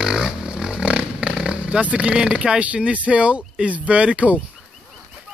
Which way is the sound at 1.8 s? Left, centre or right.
Right.